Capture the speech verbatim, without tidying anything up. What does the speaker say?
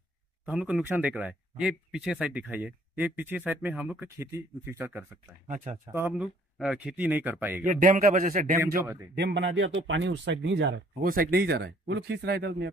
तो हम लोग को नुकसान देख रहा है। ये पीछे साइड दिखाइए, ये पीछे साइड में हम लोग का खेती फ्यूचर कर सकता है। अच्छा अच्छा। तो हम लोग खेती नहीं कर पाएगा। ये डैम का वजह से, डैम जो डैम बना दिया तो पानी उस साइड नहीं जा रहा है, वो साइड नहीं जा रहा है, वो लोग खींच रहा है इधर में।